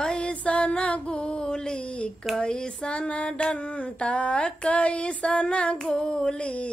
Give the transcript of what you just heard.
कैसन गुली कैसन डंटा, कैसन गोली।